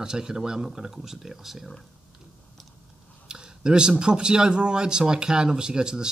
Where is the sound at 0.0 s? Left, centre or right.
Centre.